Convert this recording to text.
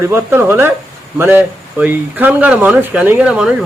পরিবর্তন হলে মানে ওইখানকার মানুষ, ক্যানিংয়ের মানুষ।